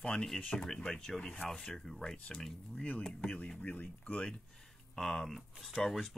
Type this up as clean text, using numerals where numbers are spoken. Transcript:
Fun issue written by Jody Houser, who writes so many really, really, really good Star Wars books.